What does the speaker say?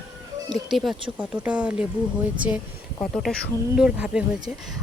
দেখতেই পাচ্ছ কতটা লেবু হয়েছে, কতটা সুন্দরভাবে হয়েছে।